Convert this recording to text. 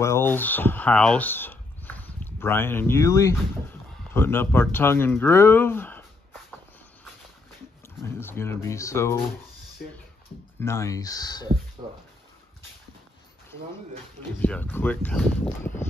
Wells house. Brian and Yuli putting up our tongue and groove. It is going to be so nice. Give you a quick